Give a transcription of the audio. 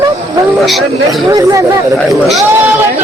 Ay, maşallah. Ay, maşallah.